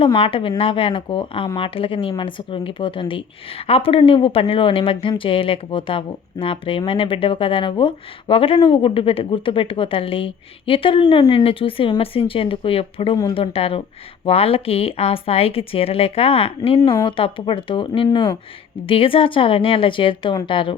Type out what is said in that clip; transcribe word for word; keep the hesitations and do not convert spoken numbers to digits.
మాట విన్నావే అనుకో, ఆ మాటలకి నీ మనసు కృంగిపోతుంది. అప్పుడు నువ్వు పనిలో నిమగ్నం చేయలేకపోతావు. నా ప్రియమైన బిడ్డవు కదా నువ్వు. ఒకటి నువ్వు గుడ్డు పెట్టు గుర్తుపెట్టుకో తల్లి, ఇతరులను నిన్ను చూసి విమర్శించేందుకు ఎప్పుడూ ముందుంటారు. వాళ్ళకి ఆ స్థాయికి చేరలేక నిన్ను తప్పుపడుతూ నిన్ను దిగజార్చాలని అలా చేరుతూ ఉంటారు.